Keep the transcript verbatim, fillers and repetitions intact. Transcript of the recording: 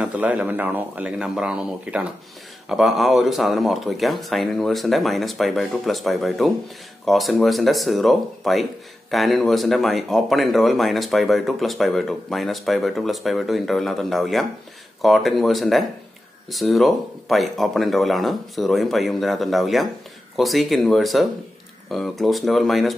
അകത്തുള്ള എലമെന്റ് ആണോ അല്ലെങ്കിൽ നമ്പർ ആണോ നോക്കിയിട്ടാണ്. അപ്പോൾ ആ ഒരു സാധനം ഓർത്ത് വയ്ക്കുക. Sign ഇൻവേഴ്സിന്റെ minus pi by two plus pi by two, cos ഇൻവേഴ്സിന്റെ zero pi, tan ഇൻവേഴ്സിന്റെ my open interval minus pi by two plus pi by two, minus pi by two plus pi by two ഇന്റർവെലിനകത്ത് ഉണ്ടാവില്ല. Coat ഇൻവേഴ്സിന്റെ zero pi open interval ആണ്, സീറോയും പൈയും ഇതിനകത്ത് ഉണ്ടാവില്ല. Cosec inverse close interval minus.